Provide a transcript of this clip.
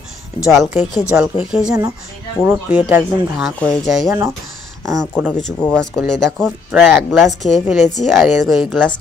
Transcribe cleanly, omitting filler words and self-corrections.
জল খেয়ে খেয়ে জল খেয়ে খেয়ে যেন পুরো পেট একদম ঢাক হয়ে যায় যেন কোনো কিছু উপবাস করলে। দেখো প্রায় এক গ্লাস খেয়ে ফেলেছি, আর এই গ্লাস।